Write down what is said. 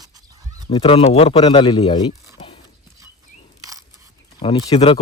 मित्रांनो, वरपर्यंत आलेली आळी आणि छिद्र.